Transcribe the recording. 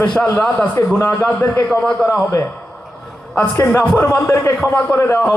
Special রাত, আজকে গুনাহগারদেরকে ক্ষমা করা হবে, আজকে নাফরমানদেরকে ক্ষমা করে দেওয়া হবে।